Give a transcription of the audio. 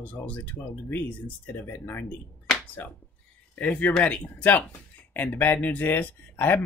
Holes at 12 degrees instead of at 90. So, if you're ready. So, and the bad news is, I haven't.